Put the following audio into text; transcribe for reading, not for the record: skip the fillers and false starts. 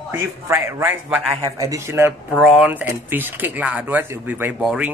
Beef fried rice, but I have additional prawns and fish cake lah. Otherwise it will be very boring.